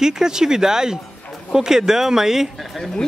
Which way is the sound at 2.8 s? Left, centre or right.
Centre.